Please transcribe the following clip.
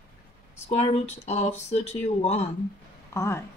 Square root of 31 I.